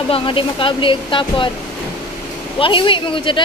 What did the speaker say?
Ba nga di makaabli og tapad. Wahiwi mo gud.